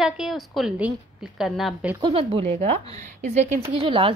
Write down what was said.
जाके उसको link click करना बिल्कुल मत भूलेगा। इस वैकेंसी की जो लास्ट